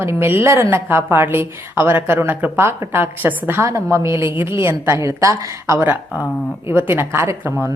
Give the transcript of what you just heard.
ನಿಮ್ಮೆಲ್ಲರನ್ನ ಕಾಪಾಡಲಿ. ಅವರ ಕರುಣ ಕೃಪಾ ಕಟಾಕ್ಷ ಸದಾ ನಮ್ಮ ಮೇಲೆ ಇರಲಿ ಅಂತ ಹೇಳ್ತಾ ಅವರ ಇವತ್ತಿನ ಕಾರ್ಯಕ್ರಮವನ್ನು.